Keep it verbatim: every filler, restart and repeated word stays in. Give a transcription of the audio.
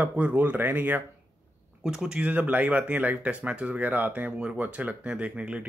अब कोई रोल रह नहीं गया। कुछ कुछ चीज़ें जब लाइव आती हैं, live test matches वगैरह आते हैं, वो मेरे को अच्छे लगते हैं देखने के लिए।